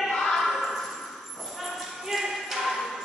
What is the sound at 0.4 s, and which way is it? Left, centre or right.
Basketball bounce, centre.